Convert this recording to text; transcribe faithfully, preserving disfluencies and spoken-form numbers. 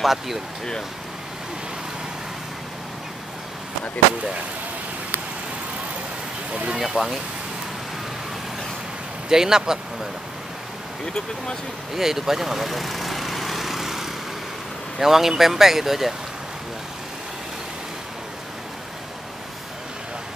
Pati lagi. Iya. Mati dulu dah. Mau beli minyak wangi. Jainab Pak namanya. Hidup itu masih. Iya, hidup aja nggak apa-apa. Yang wangi pempek gitu aja. Iya.